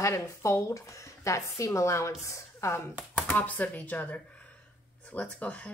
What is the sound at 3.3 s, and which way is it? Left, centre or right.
Speech, left.